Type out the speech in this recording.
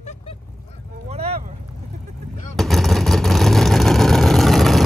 Or whatever.